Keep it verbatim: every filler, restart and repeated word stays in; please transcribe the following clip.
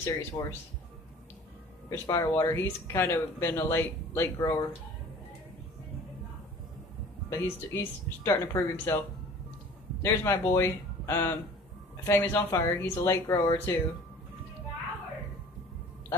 Series horse. Here's Firewater. He's kind of been a late, late grower. But he's, he's starting to prove himself. There's my boy, um, Fame is on Fire. He's a late grower too.